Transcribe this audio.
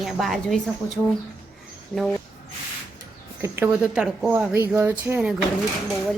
અહીંયા બહાર જોઈ શકો છો, નવ કેટલો બધો તડકો આવી ગયો છે અને ગરમી પણ બહુ જ.